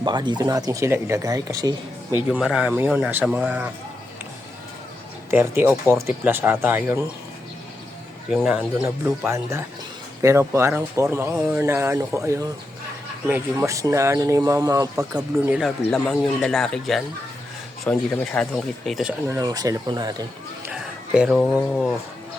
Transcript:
Baka dito natin sila ilagay kasi medyo marami yun. Nasa mga 30 o 40 plus ata yun. Yung naando na blue panda. Pero parang forma ko na ano ko ayun. Medyo mas na ano na yung mga pagka-blue nila. Lamang yung lalaki dyan. So hindi na masyadong kita ito sa ano ng cellphone natin. Pero